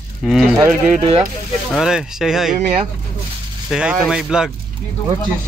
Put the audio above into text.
I will give it to you. Alright, say hi. Give me, yeah. Say hi to my vlog.